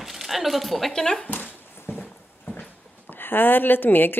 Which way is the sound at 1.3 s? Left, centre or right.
Left.